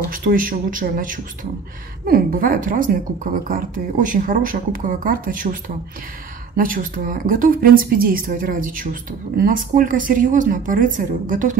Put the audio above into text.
Что еще лучше на чувства? Ну, бывают разные кубковые карты. Очень хорошая кубковая карта чувства. На чувства. Готов, в принципе, действовать ради чувств. Насколько серьезно по рыцарю, готов.